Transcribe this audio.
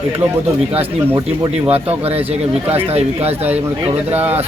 એટલો બધો વિકાસની મોટી મોટી વાતો કરે છે કે વિકાસ થાય, વિકાસ થાય, પણ કડોદરા.